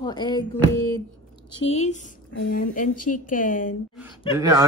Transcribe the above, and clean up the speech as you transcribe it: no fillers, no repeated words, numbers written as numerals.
Egg with cheese, ayan, and chicken.